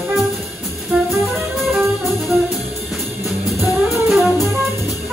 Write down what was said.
(no speech)